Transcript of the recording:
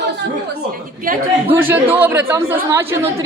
Дуже добре, там зазначено.